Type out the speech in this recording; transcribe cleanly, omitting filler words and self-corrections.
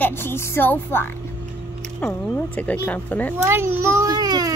That she's so fun. Oh, that's a good compliment. One more.